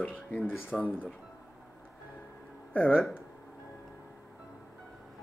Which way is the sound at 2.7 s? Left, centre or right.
Left.